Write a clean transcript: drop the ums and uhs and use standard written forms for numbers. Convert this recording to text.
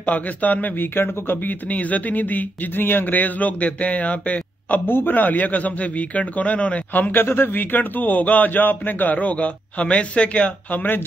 पाकिस्तान में वीकेंड को कभी इतनी इज्जत ही नहीं दी जितनी ये अंग्रेज लोग देते हैं यहाँ पे। अब्बू बना लिया कसम से वीकेंड को ना इन्होंने। हम कहते थे वीकेंड तू होगा जा अपने घर होगा, हमें इससे क्या, हमने।